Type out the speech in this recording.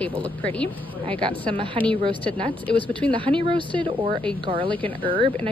Table look pretty. I got some honey roasted nuts. It was between the honey roasted or a garlic and herb, and I